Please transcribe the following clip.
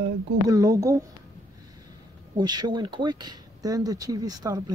Google logo was showing quick, then the TV start.